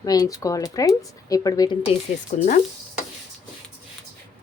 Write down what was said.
వేయించుకోవాలి ఫ్రెండ్స్. ఇప్పుడు వీటిని తీసేసుకుందాం.